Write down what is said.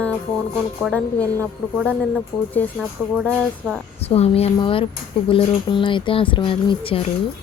Phone కొనుక్కోవడానికి వెళ్ళినప్పుడు కూడా, నిన్న పూజ చేసినప్పుడు కూడా స్వామి అమ్మవారు పువ్వుల రూపంలో అయితే ఆశీర్వాదం ఇచ్చారు.